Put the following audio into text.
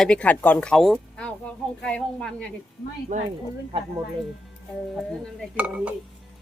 ไปขัดก่อนเขา อ้าวก็ห้องใครห้องมันไง ไม่ ไม่ ขัดพื้น ขัดหมดเลย เออนั่นแหละ วันนี้